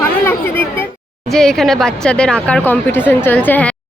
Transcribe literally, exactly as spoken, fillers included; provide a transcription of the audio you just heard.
ভালো লাগছে দেখতে। যে এখানে বাচ্চাদের আঁকার কম্পিটিশন চলছে। হ্যাঁ।